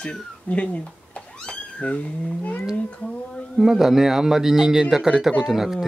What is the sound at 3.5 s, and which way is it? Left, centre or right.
Speech, centre.